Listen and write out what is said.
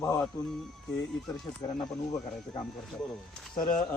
भावातून ते इतर शेतकऱ्यांना पण उभं करायचं काम करतात. बरोबर. सर.